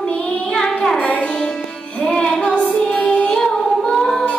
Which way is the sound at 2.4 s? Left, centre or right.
Left.